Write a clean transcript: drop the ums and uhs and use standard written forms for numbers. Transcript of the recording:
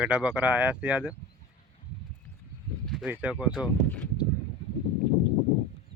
બેટા બકરા આવ્યા છે આજે, જોઈ શકો છો.